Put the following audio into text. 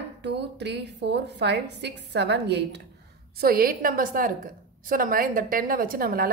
2 3 4 5 6 7 8. So 8 numbers தான் இருக்குது. So நம்ம இந்த 10 வச்சு நம்மளால்